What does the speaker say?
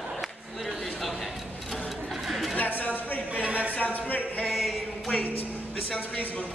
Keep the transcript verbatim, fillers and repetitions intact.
Literally, okay. That sounds great, man. That sounds great. Hey, wait. This sounds crazy, but